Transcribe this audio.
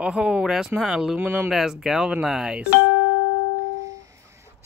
Oh, that's not aluminum, that's galvanized.